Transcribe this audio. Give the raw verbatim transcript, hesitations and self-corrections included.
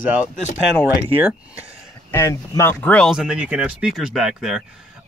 Out this panel right here and mount grills, and then you can have speakers back there.